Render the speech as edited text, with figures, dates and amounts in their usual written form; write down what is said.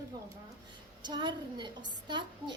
Nerwowa. Czarny, ostatni.